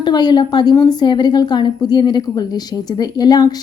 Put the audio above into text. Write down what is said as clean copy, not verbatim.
വഴിയുള്ള 13 സേവനങ്ങൾക്കാണ് പുതിയ നിരക്കുകൾ നിശ്ചയിച്ചത്. എല്ലാ.